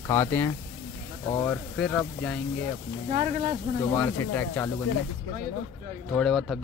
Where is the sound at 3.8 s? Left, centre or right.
Centre.